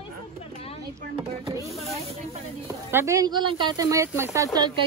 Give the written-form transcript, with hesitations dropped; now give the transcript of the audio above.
May farm burger. Ice cream pala dito. Sabihin ko lang kay Ate Mayet, mag-subscribe kayo.